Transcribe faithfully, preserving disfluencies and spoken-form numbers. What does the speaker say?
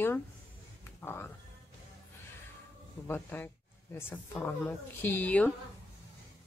Ó. Vou botar dessa forma aqui.